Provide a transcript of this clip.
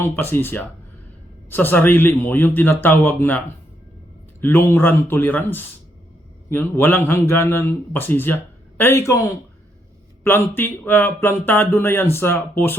Pasensya sa sarili mo, yung tinatawag na long run tolerance. Yun, walang hangganan pasensya. Eh kung plantado na yan sa puso.